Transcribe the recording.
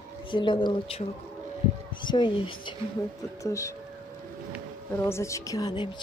Зеленый лучок. Все есть. Тут тоже розочки.